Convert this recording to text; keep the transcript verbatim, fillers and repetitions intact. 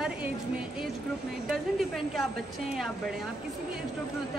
हर as में, age group में, it doesn't depend कि आप बच्चे हैं या आप बड़े हैं, आप किसी भी एज ग्रुप में होते हैं।